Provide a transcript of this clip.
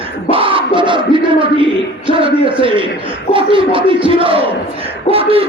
বাপ দাদার ভিটে মাটি ছেড়ে দিয়েছে, কোটিপতি ছিল, কোটি।